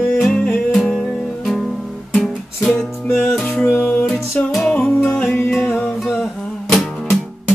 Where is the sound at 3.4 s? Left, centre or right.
Left.